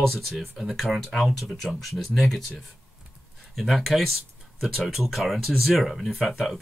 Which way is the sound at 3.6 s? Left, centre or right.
Centre.